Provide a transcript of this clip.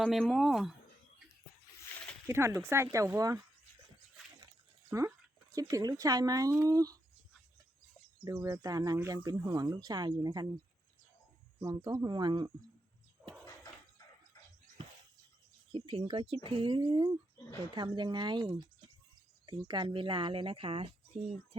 แม่โม คิดฮอดลูกชายเจ้าบ่ หึคิดถึงลูกชายไหม ดูแววตานางยังเป็นห่วงลูกชายอยู่นะคะนี่ ห่วงก็ห่วง คิดถึงก็คิดถึงแต่ทำยังไง ถึงการเวลาเลยนะคะ ที่